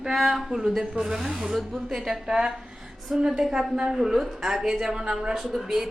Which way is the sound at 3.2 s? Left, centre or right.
Right.